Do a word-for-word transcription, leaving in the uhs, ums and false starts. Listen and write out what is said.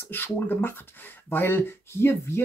schon gemacht, weil hier wird